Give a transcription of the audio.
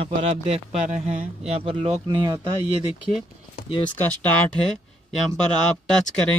यहाँ पर आप देख पा रहे हैं, यहाँ पर लॉक नहीं होता। ये देखिए, ये उसका स्टार्ट है। यहाँ पर आप टच करें।